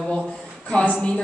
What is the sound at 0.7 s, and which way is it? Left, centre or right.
Speech, left.